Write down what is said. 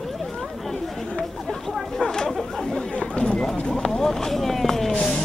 大きいね。